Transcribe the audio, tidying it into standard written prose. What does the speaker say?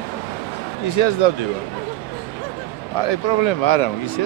ისეაც დავდივარ. აი პრობლემა არა მაქვს, ისე.